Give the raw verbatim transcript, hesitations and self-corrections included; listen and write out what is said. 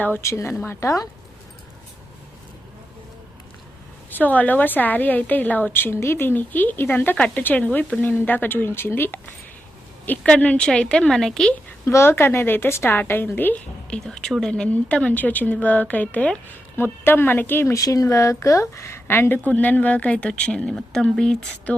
వచ్చిందనమాట. So all over sari అయితే ఇలా వచ్చింది. దీనికి ఇదంతా కట్టు చెంగు, ఇప్పుడు నేను ఇందాక చూపించింది. ఇక్కడ నుంచి అయితే మనకి వర్క్ అనేది అయితే స్టార్ట్ అయింది. ఇదో చూడండి, ఎంత మంచిగా వచ్చింది వర్క్ అయితే. మొత్తం మనకి machine work and kundan work అయితే వచ్చింది, మొత్తం బీడ్స్తో.